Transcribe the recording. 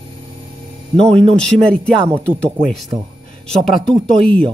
Noi non ci meritiamo tutto questo, soprattutto io.